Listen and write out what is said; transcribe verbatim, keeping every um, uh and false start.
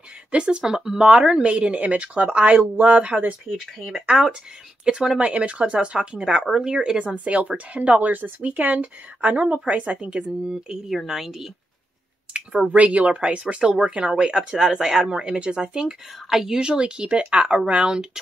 This is from Modern Maiden Image Club. I love how this page came out. It's one of my image clubs I was talking about earlier. It is on sale for ten dollars this weekend. A normal price, I think, is eighty or ninety for regular price. We're still working our way up to that as I add more images. I think I usually keep it at around